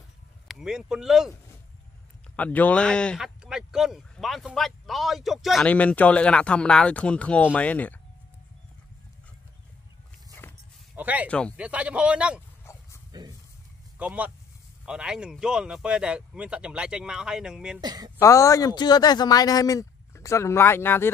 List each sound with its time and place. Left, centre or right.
0.5 s speech: centre
2.3 s a man's voice: centre
10.4 s sheep: centre
11.0 s speech: centre
11.2 s speech: centre
12.7 s a sound: centre
13.1 s a sound: centre
13.9 s speech: centre
17.7 s speech: centre
18.2 s a man's voice: centre